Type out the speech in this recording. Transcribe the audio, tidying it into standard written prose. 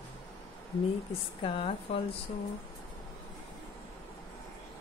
Make scarf also.